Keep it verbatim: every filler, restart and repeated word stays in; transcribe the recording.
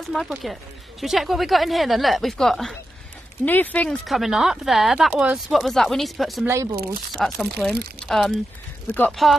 That's my pocket. Should we check what we got in here then? Look, we've got new things coming up there. That was, what was that? We need to put some labels at some point. Um, we've got